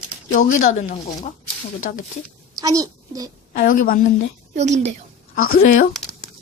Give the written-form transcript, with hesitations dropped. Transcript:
여기다 넣는 건가? 여기다겠지? 아니, 네. 아, 여기 맞는데. 여긴데요. 아, 그래요?